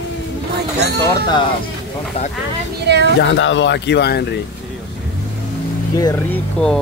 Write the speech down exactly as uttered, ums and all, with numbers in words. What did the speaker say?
Son tortas, son tacos. Ah, mire. Ya han dado aquí, va Henry. Sí, sí. Qué rico.